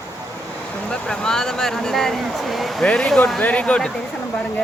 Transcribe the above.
ரொம்ப பிரமாதமா இருந்தது. Very good, very good. தரிசனம் பாருங்க.